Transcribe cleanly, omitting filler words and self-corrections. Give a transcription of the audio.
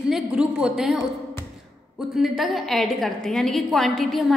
जितने ग्रुप होते हैं उतने तक ऐड करते हैं, यानी कि क्वांटिटी हमारी।